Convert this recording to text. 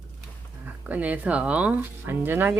꺼내서 완전하게.